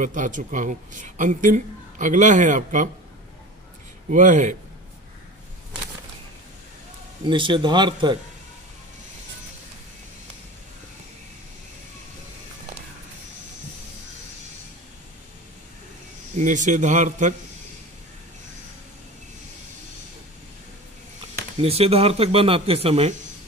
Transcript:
बता चुका हूं। अंतिम अगला है आपका, वह है निषेधार्थक। निषेधार्थक बनाते समय।